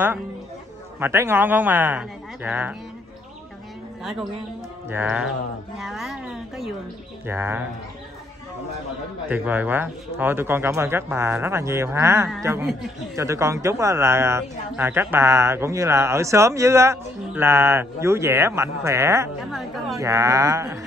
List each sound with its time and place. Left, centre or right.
0.9 s speech: centre
4.0 s speech: centre
9.3 s speech: centre